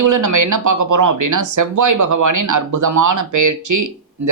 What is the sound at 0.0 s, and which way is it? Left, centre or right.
Speech, right.